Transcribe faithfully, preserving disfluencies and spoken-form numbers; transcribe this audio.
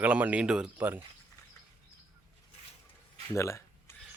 அகலமாக நீண்டு வருது பாருங்கள் இந்த இலை.